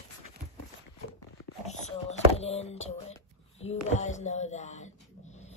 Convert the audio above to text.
So let's get into it. You guys know that.